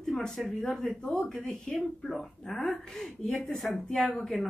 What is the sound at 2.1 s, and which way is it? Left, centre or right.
Speech, centre.